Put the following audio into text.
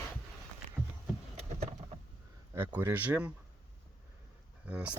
Екорежим.